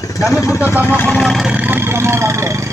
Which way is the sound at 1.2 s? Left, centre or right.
Centre.